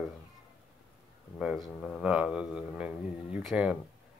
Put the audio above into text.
Amazing, man. No, I mean, you can't.